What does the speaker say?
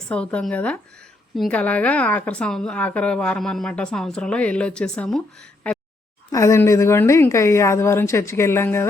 అవుతాం కదా. ఇంకా అలాగా ఆఖరి వారం అనమాట సంవత్సరంలో వెళ్ళి వచ్చేసాము. అదండి, ఇదిగోండి ఇంకా ఈ ఆదివారం చర్చికి వెళ్ళాం కదా.